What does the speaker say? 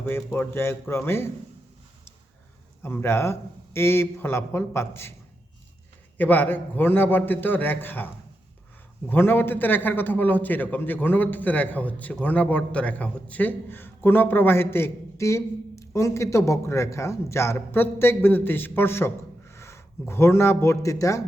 পর্যায়ক্রমে আমরা এই ফলাফল পাচ্ছি। এবার ঘূর্ণাবর্তিত রেখা। ঘূর্ণাবর্তিত রেখার কথা বলা হচ্ছে এরকম যে ঘূর্ণাবর্তিত রেখা হচ্ছে, ঘূর্ণাবর্ত রেখা হচ্ছে কোনো প্রবাহিত একটি অঙ্কিত বক্ররেখা যার প্রত্যেক বিন্দুতে স্পর্শক ঘূর্ণাবর্তিতা।